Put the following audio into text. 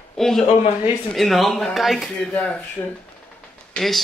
Onze oma heeft hem in de handen. Kijk. Vierdaagse. Is.